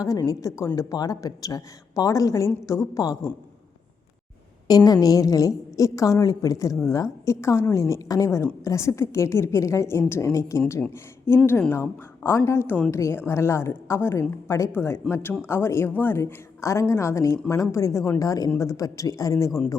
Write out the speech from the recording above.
நினைத்து கொண்டு பாடப்பெற்ற பாடல்களின் தொகுப்பாகும். என்ன நேயர்களே, இக்காணொளி பிடித்திருந்ததா? இக்காணொளியினை அனைவரும் ரசித்து கேட்டிருப்பீர்கள் என்று நினைக்கின்றேன். இன்று நாம் ஆண்டாள் தோன்றிய வரலாறு, அவரின் படைப்புகள் மற்றும் அவர் எவ்வாறு அரங்கநாதனை மனம் புரிந்து கொண்டார் என்பது பற்றி அறிந்து கொண்டோம்.